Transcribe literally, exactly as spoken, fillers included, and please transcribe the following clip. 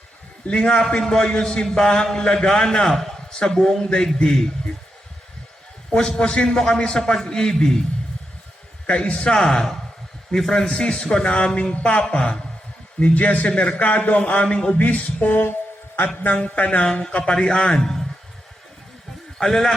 Lingapin mo yung simbahang laganap sa buong daigdig. Puspusin mo kami sa pag-ibig, kaisa ni Francisco na aming Papa, ni Jesse Mercado ang aming Obispo at ng Tanang Kaparian. Alala.